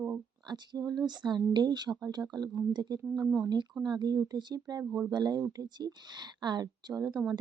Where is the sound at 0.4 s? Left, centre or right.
Right.